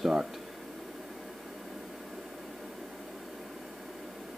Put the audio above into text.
Stocked.